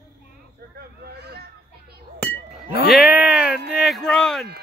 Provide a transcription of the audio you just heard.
No. Yeah, Nick, run!